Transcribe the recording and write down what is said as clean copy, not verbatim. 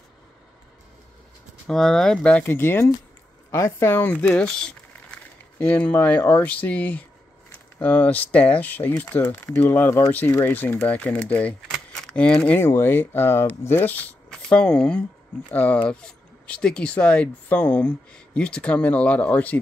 Alright, back again. I found this in my RC stash. I used to do a lot of RC racing back in the day. And anyway, this foam, sticky side foam, used to come in a lot of RC.